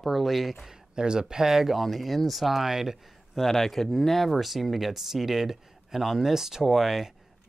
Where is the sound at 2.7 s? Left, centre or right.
Centre.